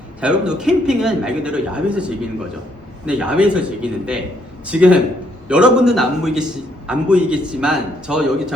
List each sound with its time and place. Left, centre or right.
0.2 s a man's voice: centre